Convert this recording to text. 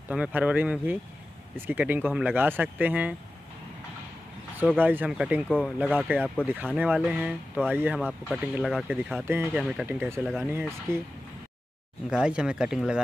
तो हमें फरवरी में भी इसकी कटिंग को हम लगा सकते हैं। सो गाइस, हम कटिंग को लगा के आपको दिखाने वाले हैं। तो आइए हम आपको कटिंग लगा के दिखाते हैं कि हमें कटिंग कैसे लगानी है इसकी। गाइस, हमें कटिंग लगा।